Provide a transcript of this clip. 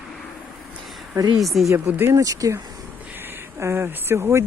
Різні є будиночки. Сьогодні.